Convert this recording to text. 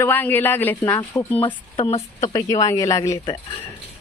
वांगे लागलेत ना, खूप मस्त मस्तपैकी वांगे लागलेत.